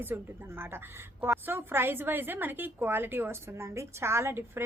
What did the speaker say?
ఉంటుంది అనమాట. So price yj మనకి క్వాలిటీ వస్తుందండి. చాలా డిఫరెంట్.